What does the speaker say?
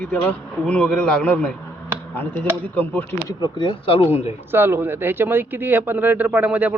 की त्याला ऊन वगैरे लागणार नाही आणि त्याच्यामध्ये कंपोस्टिंगची प्रक्रिया चालू होऊन जाईल. चालू होऊन जाते. ह्याच्यामध्ये किती, ह्या 15 लिटर पाण्यामध्ये आपण?